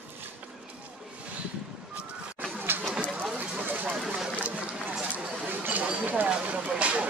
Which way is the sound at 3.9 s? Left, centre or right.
Centre.